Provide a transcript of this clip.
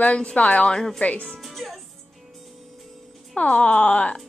Smile on her face. Yes. Aww.